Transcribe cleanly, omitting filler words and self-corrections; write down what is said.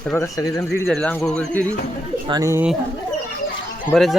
हे बघा, सगळेजण रेडी झाले, आंघोळ वगैरे केली आणि बरेच.